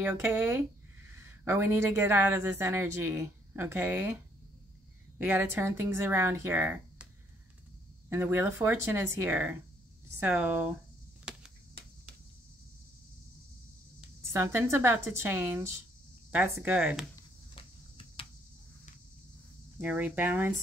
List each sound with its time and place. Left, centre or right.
0.0 s speech: centre
5.2 s speech: centre
8.1 s speech: centre
11.3 s a sound: centre
14.2 s speech: centre
17.1 s a sound: left
19.8 s speech: centre